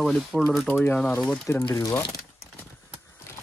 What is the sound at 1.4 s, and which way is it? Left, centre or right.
Speech, left.